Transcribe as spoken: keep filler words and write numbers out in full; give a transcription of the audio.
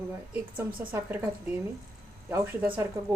बघा, एक चमचा साखर घातली आहे मी, औषधासारखं.